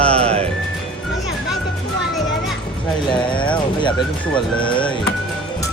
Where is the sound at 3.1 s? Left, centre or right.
Centre.